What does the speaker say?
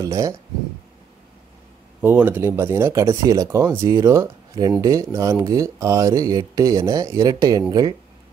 ஒவ்வொன்றுத்துலேயும் பார்த்தீங்கன்னா கடைசி இலக்கம் 0, 2, 4, 6, 8 என இரட்டை எண்கள்.